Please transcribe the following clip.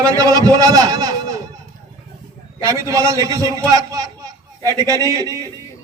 साहेबांचा मला फोन आला की आम्ही तुम्हाला लेखी स्वरूपात या ठिकाणी.